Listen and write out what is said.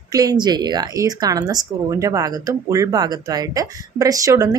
Clean ചെയ്യുക. ഈ കാണുന്ന സ്ക്രൂവിന്റെ ഭാഗത്തും ഉൾഭാഗത്തുമായിട്ട് ബ്രഷോടൊന്ന്.